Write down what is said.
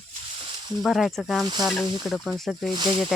भरायचं काम चालू आहे इकडं पण सगळे ज्याच्या.